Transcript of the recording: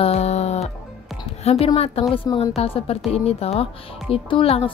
hampir matang, wis mengental seperti ini toh, itu langsung.